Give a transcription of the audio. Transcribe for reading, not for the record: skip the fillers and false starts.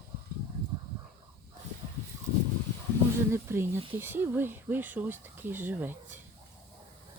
Може не прийнятись. І вийшов ось такий живець.